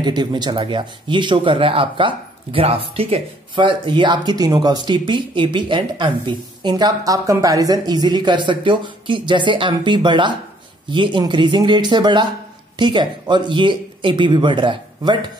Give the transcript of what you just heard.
Negative में चला गया। ये शो कर रहा है आपका ग्राफ, ठीक है। ये आपकी तीनों curves TP, AP and MP, इनका आप कंपैरिजन इजीली कर सकते हो कि जैसे MP बढ़ा, ये इंक्रीजिंग रेट से बढ़ा, ठीक है, और ये एपी भी बढ़ रहा है, बट।